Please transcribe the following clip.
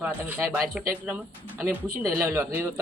તમે સાહેબ બહાર છો ટ્રેક્ટરમાં, અમે પૂછીને એટલે.